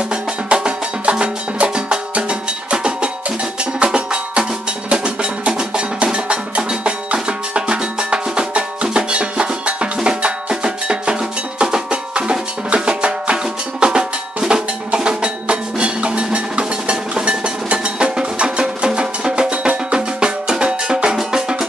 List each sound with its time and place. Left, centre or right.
0.1 s music: right
5.6 s cowbell: right
21.2 s music: centre